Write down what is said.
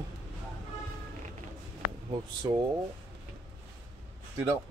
Hộp số tự động.